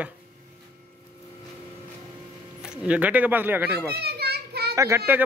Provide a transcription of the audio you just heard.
ये घटे के पास लिया, घटे के पास, घट्टे के।